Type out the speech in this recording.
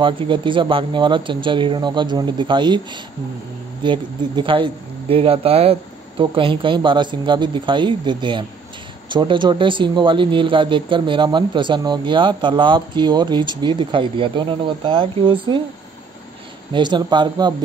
की गति से भागने वाला चंचल हिरणों का झुंड दिखाई दे जाता है, तो कहीं कहीं बारहसिंगा भी दिखाई देते हैं। छोटे छोटे सींगों वाली नील गाय देखकर मेरा मन प्रसन्न हो गया। तालाब की ओर रीछ भी दिखाई दिया। तो उन्होंने बताया कि उस नेशनल पार्क में अब।